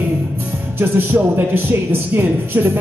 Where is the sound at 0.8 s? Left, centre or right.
Right.